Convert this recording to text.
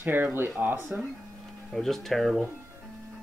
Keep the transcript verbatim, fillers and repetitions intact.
Terribly awesome? Oh, just terrible.